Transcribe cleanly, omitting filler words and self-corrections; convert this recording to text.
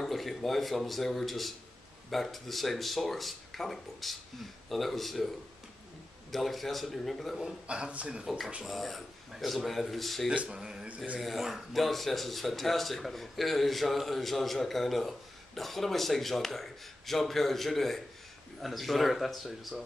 Looking at my films, they were just back to the same source, comic books. And that was, you know, Delicatessen, you remember that one? I haven't seen it, unfortunately. There's a man who's seen it. This one, yeah, Delicatessen is fantastic. Yeah, Jean-Jacques Annaud. Now, what am I saying, Jean-Pierre Jeunet. And his brother at that stage as well.